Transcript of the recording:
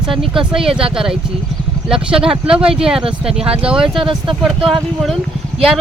माणसांनी कसं ये जा करायची? लक्ष घातलं पाहिजे या रस्त्याने. हा जवळचा रस्ता पडतो आम्ही म्हणून या.